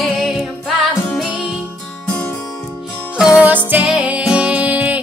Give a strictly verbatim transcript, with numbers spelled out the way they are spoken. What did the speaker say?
I'm proud of me. Oh, stay.